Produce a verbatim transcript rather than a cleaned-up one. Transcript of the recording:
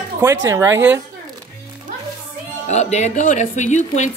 Quentin, right here. Up oh, there you go. That's for you, Quentin.